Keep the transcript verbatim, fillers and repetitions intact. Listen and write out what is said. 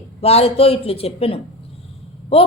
వారితో ఇట్లు చెప్పెను. ఓ.